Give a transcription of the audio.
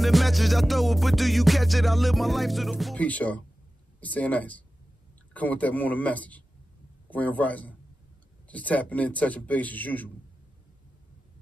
The message I throw it, but do you catch it? I live my life to the full. Peace, y'all. Stay nice. Come with that morning message. Grand Rising. Just tapping in, touching base as usual.